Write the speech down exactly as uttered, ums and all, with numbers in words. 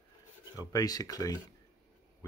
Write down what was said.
So basically,